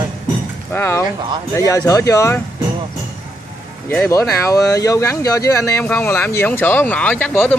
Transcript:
Phải không? Bây giờ sửa chưa? Chưa. Vậy bữa nào vô gắn cho chứ anh em không mà làm gì không sửa không nọ, chắc bữa tôi.